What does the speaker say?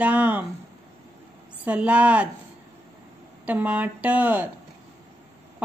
बदाम, सलाद, टमाटर।